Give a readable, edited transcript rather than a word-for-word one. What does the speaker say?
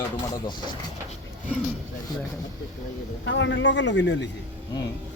Tomato দাও। চালানের লগে লগে লিয়ে লিছি। হুম।